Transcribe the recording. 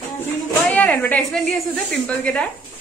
মই ইয়াত এডভাৰটাইজমেণ্ট দি আছো যে পিম্পল কেইটাৰ।